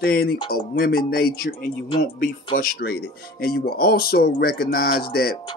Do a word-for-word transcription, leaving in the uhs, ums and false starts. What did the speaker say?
Of women nature, and you won't be frustrated. And you will also recognize that.